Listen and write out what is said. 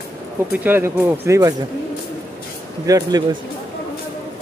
वो पीछे वाला देखो सिलेबस, विराट सिलेबस।